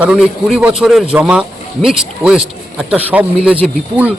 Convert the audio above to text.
কারণ এই 20 বছরের জমা মিক্সড ওয়েস্ট একটা সব মিলে যে বিপুল।